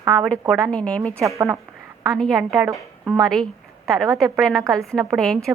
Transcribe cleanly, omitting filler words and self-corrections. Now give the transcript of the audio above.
ఆవిడకి కూడా నేనేమీ చెప్పను అని అంటాడు. మరి తర్వాత ఎప్పుడైనా కలిసినప్పుడు ఏం